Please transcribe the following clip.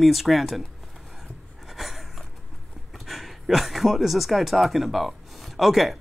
Mean Scranton. You're like, what is this guy talking about? Okay.